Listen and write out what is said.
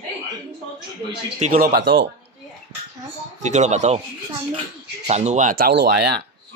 伫几落巴肚？伫几落巴肚？山路。山路啊，走落来啊。